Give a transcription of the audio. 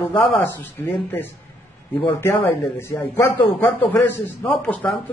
Saludaba a sus clientes y volteaba y le decía, ¿y cuánto ofreces? No, pues tanto.